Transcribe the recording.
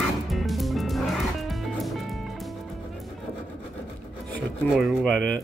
Slutten må jo være.